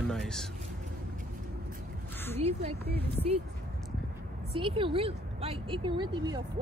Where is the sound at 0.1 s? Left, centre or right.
Centre.